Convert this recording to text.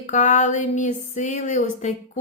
Тікали, місили, ось таку.